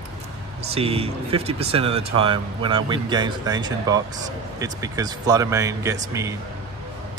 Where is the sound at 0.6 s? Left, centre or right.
Centre.